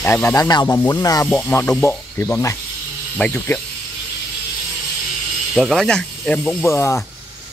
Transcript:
Đấy, và bác nào mà muốn bộ mọt đồng bộ thì bằng này 70 triệu. Rồi các bác nhá, em cũng vừa.